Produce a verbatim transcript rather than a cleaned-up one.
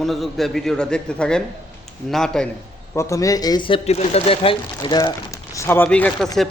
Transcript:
মনোযোগ দিয়ে ভিডিওটা দেখতে থাকেন না টাইনে। প্রথমে এই সেফটি বেল্টটা দেখাই, এটা স্বাভাবিক একটা সেফটি।